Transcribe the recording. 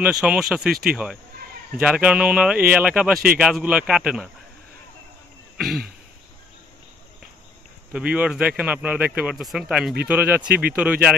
সমস্যা সৃষ্টি হয়, যার কারণে ওনারা এই এলাকাবাসী এই গাছগুলা কাটে না। তো ভিউয়ার্স দেখেন, আপনারা দেখতে পারতেছেন। তো আমি ভিতরে যাচ্ছি, ভিতরে ওই যে।